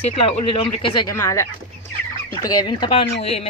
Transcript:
يطلع يقول لي العمر كذا يا جماعة، لا انتوا جايبين طبعا. وما.